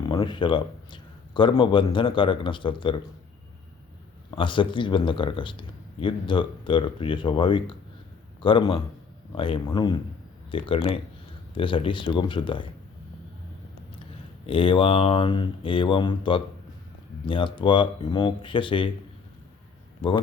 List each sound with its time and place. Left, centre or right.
0.0 s speech: centre
4.4 s a man's voice: left
14.4 s a man's voice: left